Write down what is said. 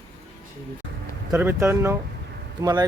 तर मित्रांनो, तुम्हाला.